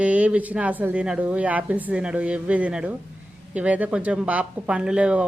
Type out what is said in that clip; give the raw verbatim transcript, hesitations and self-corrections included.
ఏవి ఇచ్చినా అసలు తినడు, యాపిల్స్ తినడు, ఎవి తినడు. ఇవైతే కొంచెం బాపుకు పండ్లు లేవు.